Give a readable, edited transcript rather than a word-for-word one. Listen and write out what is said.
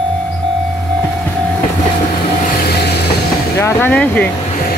两三年行。